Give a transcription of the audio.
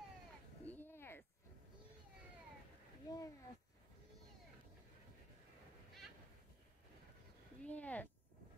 Yes. Yes. Yes.